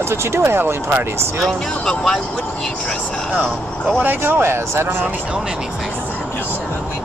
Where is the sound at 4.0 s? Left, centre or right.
Right.